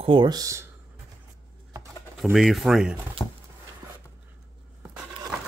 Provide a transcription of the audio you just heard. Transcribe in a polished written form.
Course, familiar friend.